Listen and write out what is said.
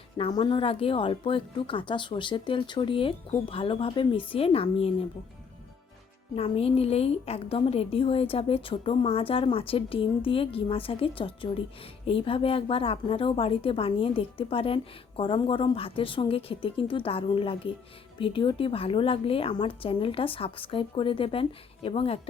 নামানোর আগে অল্প একটু কাঁচা সর্ষের তেল ছড়িয়ে খুব ভালোভাবে মিশিয়ে নামিয়ে নেব। নামিয়ে নিলেই একদম রেডি হয়ে যাবে ছোট মাছ আর মাছের ডিম দিয়ে গিমা শাকের চচ্চড়ি। এইভাবে একবার আপনারাও বাড়িতে বানিয়ে দেখতে পারেন। গরম গরম ভাতের সঙ্গে খেতে কিন্তু দারুণ লাগে। ভিডিওটি ভালো লাগলে আমার চ্যানেলটা সাবস্ক্রাইব করে দেবেন এবং একটা